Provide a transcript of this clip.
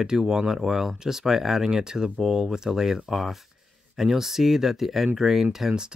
I do walnut oil just by adding it to the bowl with the lathe off. And you'll see that the endgrain tends